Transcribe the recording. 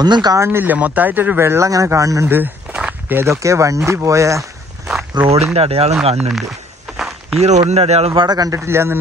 ഒന്നും കാണുന്നില്ല, മൊത്തമായിട്ടൊരു വെള്ളം ഇങ്ങനെ കാണുന്നുണ്ട്. ഏതൊക്കെ വണ്ടി പോയ റോഡിന്റെ അടയാളം കാണുന്നുണ്ട്. ഈ റോഡിന്റെ അടയാളം പാടെ കണ്ടിട്ടില്ല.